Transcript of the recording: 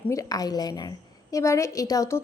Eyeliner. এবারে এটাও তো।